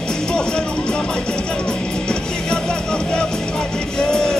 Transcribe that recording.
E você nunca mais esqueceu. Diga até Deus e mais ninguém.